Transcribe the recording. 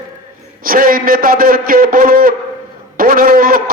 সেই নেতাদেরকে বলুন 15 লক্ষ।